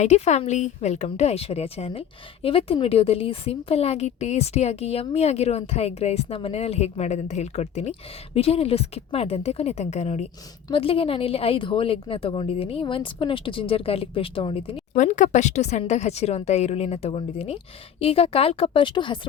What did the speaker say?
ID family, welcome to Aishwarya channel. ಇವತ್ತಿನ ವಿಡಿಯೋದಲ್ಲಿ simple ಆಗಿ, ಟೇಸ್ಟಿಯಾಗಿ, ಯಮ್ಮಿ ಆಗಿರುವಂಥ ಎಗ್ ರೈಸ್ನ ಮನೆಯಲ್ಲಿ ಹೇಗೆ ಮಾಡೋದಂತ ಹೇಳ್ಕೊಡ್ತೀನಿ. ವಿಡಿಯೋನೆಲ್ಲೂ ಸ್ಕಿಪ್ ಮಾಡ್ದಂತೆ ಕೊನೆ ತನಕ ನೋಡಿ. ಮೊದಲಿಗೆ ನಾನಿಲ್ಲಿ 5 ಹೋಲ್ ಎಗ್ನ ತೊಗೊಂಡಿದ್ದೀನಿ. 1 ಸ್ಪೂನಷ್ಟು ginger garlic paste ತೊಗೊಂಡಿದ್ದೀನಿ. 1 ಕಪ್ಪಷ್ಟು ಸಣ್ಣದಾಗಿ ಹಚ್ಚಿರುವಂಥ ಈರುಳ್ಳಿನ ತೊಗೊಂಡಿದ್ದೀನಿ. ಈಗ 1/4 ಕಪ್ಪಷ್ಟು ಹಸಿರು.